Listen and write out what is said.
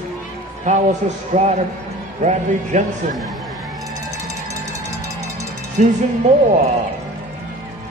Carlos Estrada, Bradley Jensen, Susan Moore.